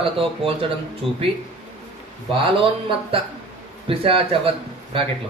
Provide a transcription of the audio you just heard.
పోల్చడం చూపి బాలోన్మత్త పిశాచవత్ బ్రాకెట్లో.